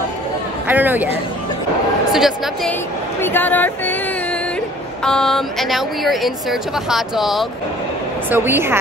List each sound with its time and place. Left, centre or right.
0.7 s speech: centre
2.1 s speech: centre
3.2 s a sound: centre
5.0 s a woman's voice: centre